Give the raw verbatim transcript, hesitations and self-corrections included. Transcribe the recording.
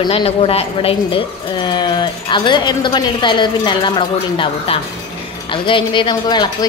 എന്റെ കൂടെ ഇവിടെ ഉണ്ട്. അത് എന്ത് പണിയെടുത്താലും അത് പിന്നാലെ നമ്മുടെ കൂടെ ഉണ്ടാവും കേട്ടോ. അത് കഴിഞ്ഞിട്ട് നമുക്ക് വിളക്ക്.